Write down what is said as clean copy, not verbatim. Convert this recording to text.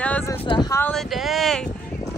Knows it's a holiday.